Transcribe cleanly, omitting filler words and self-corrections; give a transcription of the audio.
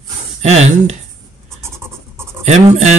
And M.